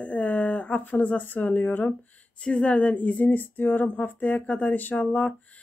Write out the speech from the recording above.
Affınıza sığınıyorum. Sizlerden izin istiyorum haftaya kadar inşallah.